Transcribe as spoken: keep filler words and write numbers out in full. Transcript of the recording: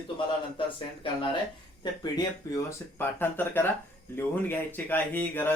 तुम्हाला नंतर सेंड करणार आहे. त्या पीडीएफ व्यवस्थित पाठांतर करा, लिहून घ्यायची काही गरज.